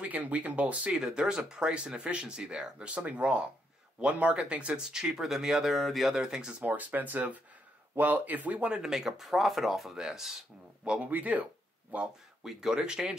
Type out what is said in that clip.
We can both see that there's a price inefficiency there. There's something wrong. One market thinks it's cheaper than the other. The other thinks it's more expensive. Well, if we wanted to make a profit off of this, what would we do? Well, we'd go to